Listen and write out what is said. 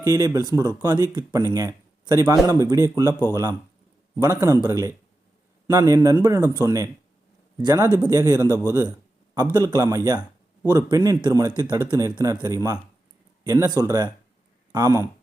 கீழே bell symbol இருக்கும், அதை கிளிக் பண்ணுங்க. சரி வாங்க, நம்ம வீடியோக்குள்ளே போகலாம். வணக்கம் நண்பர்களே. நான் என் நண்பனிடம் சொன்னேன், ஜனாதிபதியாக இருந்தபோது அப்துல் கலாம் ஐயா ஒரு பெண்ணின் திருமணத்தை தடுத்து நிறுத்தினார் தெரியுமா? என்ன சொல்கிற? ஆமாம்.